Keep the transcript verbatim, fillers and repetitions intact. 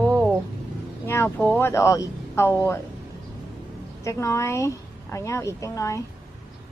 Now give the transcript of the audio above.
ยาวโพดเอาออกอีกเอา จักหน้อย เอายาวอีกจักหน้อย